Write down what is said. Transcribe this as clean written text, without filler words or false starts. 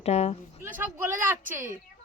এগুলো সব গলে যাচ্ছে।